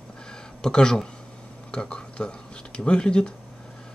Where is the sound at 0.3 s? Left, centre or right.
Centre.